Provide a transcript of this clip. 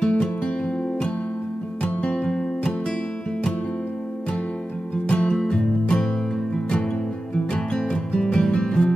(no speech)